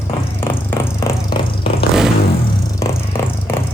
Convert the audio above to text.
(no speech)